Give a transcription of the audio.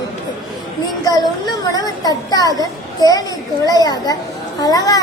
நீங்கள் உண்ணும் உணவு தட்டாக, தேநீர் குவளையாக, அலங்கார.